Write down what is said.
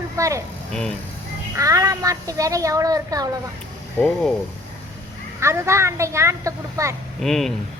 கொடுப்பாரு. ஆலமரத்து விதை எவ்வளோ இருக்கு அவ்வளோதான். ஓ. அதுதான் அந்த ஞானத்தை கொடுப்பார். ம்.